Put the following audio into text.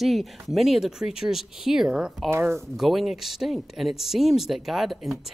See, many of the creatures here are going extinct, and it seems that God